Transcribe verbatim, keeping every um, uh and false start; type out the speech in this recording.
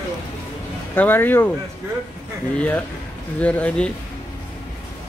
How are you? That's good. Iya, biar ready.